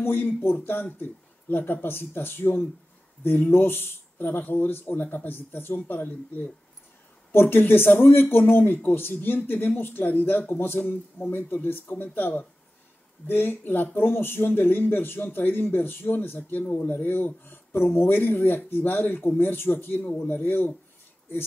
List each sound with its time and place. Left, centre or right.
0.0 s a man's voice: left